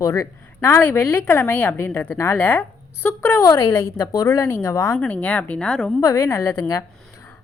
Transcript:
பொருள். நாளை வெள்ளிக்கிழமை அப்படின்றதுனால சுக்கிர ஓரையில் இந்த பொருளை நீங்கள் வாங்குனீங்க அப்படின்னா ரொம்பவே நல்லதுங்க.